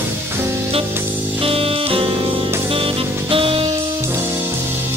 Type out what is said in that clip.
(no speech)